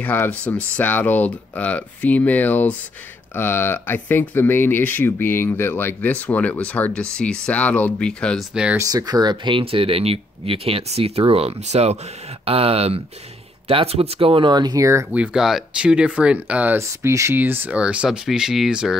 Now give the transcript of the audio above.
Have some saddled females. I think the main issue being that, like this one, it was hard to see saddled because they're Sakura painted and you can't see through them. So that's what's going on here. We've got two different species or subspecies or